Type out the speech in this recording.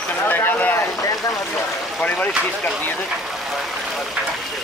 बड़ी बड़ी फीस कर दिए थे।